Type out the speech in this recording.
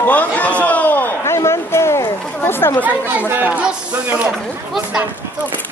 はい、満点。ポスターも参加しました。ポスター。